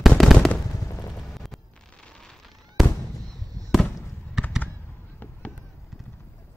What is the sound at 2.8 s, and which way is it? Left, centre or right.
Fireworks, centre.